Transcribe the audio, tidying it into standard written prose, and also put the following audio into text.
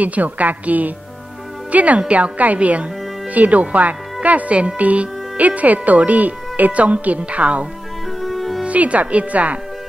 亲像家己。这两条诫命是律法佮先知一切道理的总根头。41节。